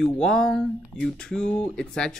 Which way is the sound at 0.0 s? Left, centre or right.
Centre.